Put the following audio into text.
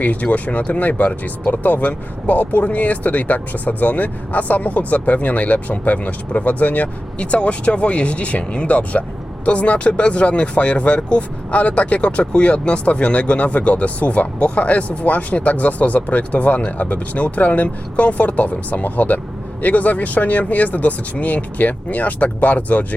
Jeździło się na tym najbardziej sportowym, bo opór nie jest wtedy i tak przesadzony, a samochód zapewnia najlepszą pewność prowadzenia i całościowo jeździ się nim dobrze. To znaczy bez żadnych fajerwerków, ale tak jak oczekuję od nastawionego na wygodę SUV-a, bo HS właśnie tak został zaprojektowany, aby być neutralnym, komfortowym samochodem. Jego zawieszenie jest dosyć miękkie, nie aż tak bardzo.